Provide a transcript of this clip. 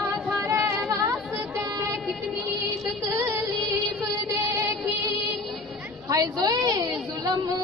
थारे वास्ते कितनी तकलीफ देखी, हाय जोए जुलम।